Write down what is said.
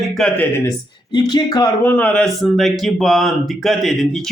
Dikkat ediniz. İki karbon arasındaki bağın, dikkat edin. İki